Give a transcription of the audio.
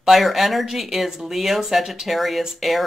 Fire energy is Leo, Sagittarius, Aries.